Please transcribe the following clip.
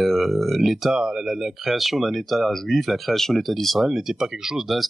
La création d'un État juif, la création de l'État d'Israël n'était pas quelque chose d'inscrit.